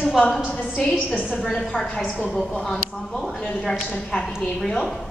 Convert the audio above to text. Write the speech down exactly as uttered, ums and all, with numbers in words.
To welcome to the stage the Severna Park High School Vocal Ensemble under the direction of Kathy Gabriel.